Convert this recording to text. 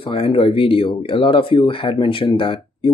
For Android video, a lot of you had mentioned that you